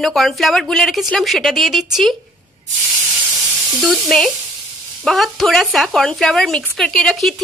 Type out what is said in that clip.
Cornflour গুলে রেখেছিলাম সেটা দিয়ে দিচ্ছি। दूध में बहुत थोड़ा सा कॉर्नफ्लावर मिक्स करके रखी थी।